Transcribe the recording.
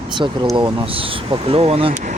Це крило у нас шпакльоване.